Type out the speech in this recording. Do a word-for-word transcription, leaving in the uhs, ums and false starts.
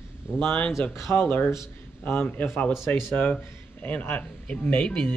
lines of colors, um, if I would say so. And I, it may be.